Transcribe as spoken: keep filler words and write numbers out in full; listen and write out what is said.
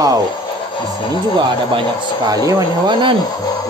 Di sini juga ada banyak sekali hewan-hewanan.